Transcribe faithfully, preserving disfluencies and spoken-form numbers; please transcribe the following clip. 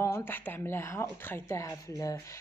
تحت تعملها وتخيطيها في.